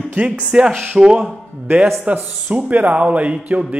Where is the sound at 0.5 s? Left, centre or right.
Right.